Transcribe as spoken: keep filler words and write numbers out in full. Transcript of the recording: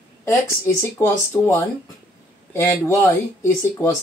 X is equals to one and y is equals